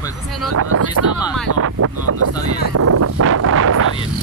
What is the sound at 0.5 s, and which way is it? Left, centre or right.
Speech, right.